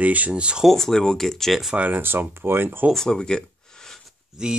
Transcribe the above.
Hopefully we'll get Jetfire at some point. Hopefully we'll get these.